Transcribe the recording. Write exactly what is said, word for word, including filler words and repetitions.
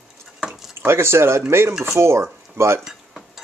Like I said, I'd made them before, but